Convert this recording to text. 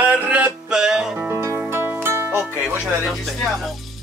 Ok, poi ce la registriamo.